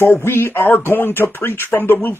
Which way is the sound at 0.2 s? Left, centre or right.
Left.